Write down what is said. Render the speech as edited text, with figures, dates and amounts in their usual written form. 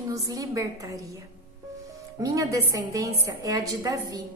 Nos libertaria. Minha descendência é a de Davi.